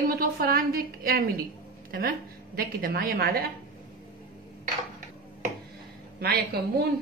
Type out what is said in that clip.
المتوفر عندك اعمليه. تمام. ده كده معايا معلقه، معايا كمون.